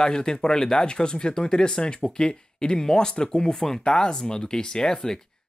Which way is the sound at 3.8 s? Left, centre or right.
Left.